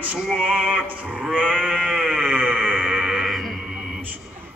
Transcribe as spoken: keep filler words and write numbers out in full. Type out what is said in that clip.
What friends?